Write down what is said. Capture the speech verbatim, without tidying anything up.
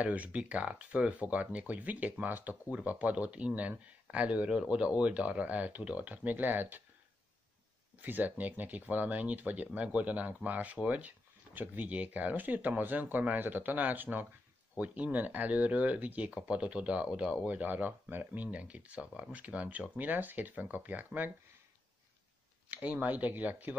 Erős bikát fölfogadnék, hogy vigyék már azt a kurva padot innen előről oda oldalra el, tudod. Hát még lehet fizetnék nekik valamennyit, vagy megoldanánk máshogy, csak vigyék el. Most írtam az önkormányzat a tanácsnak, hogy innen előről vigyék a padot oda, oda oldalra, mert mindenkit zavar. Most kíváncsiak, mi lesz, hétfőn kapják meg. Én már idegileg ki.